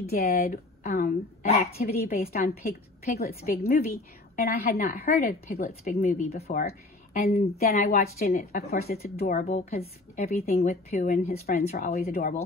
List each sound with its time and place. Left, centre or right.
0.1 s speech: left
7.4 s speech: left
7.8 s speech: left